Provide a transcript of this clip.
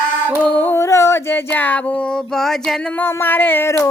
હું રોજ જાવો ભજનમાં મારે.